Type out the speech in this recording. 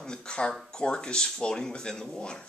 And the cork is floating within the water.